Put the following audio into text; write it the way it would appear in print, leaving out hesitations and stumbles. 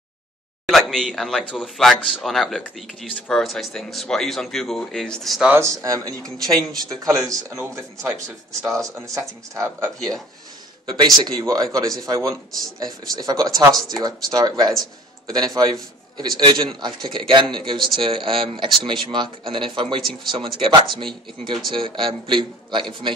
Like me and liked all the flags on Outlook that you could use to prioritize things, what I use on Google is the stars, and you can change the colours and all different types of the stars on the settings tab up here. But basically what I've got is if I've got a task to do, I star it red, but then if it's urgent, I click it again, it goes to exclamation mark, and then if I'm waiting for someone to get back to me, it can go to blue, like information.